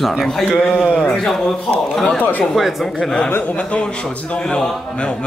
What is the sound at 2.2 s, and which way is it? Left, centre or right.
Speech, left.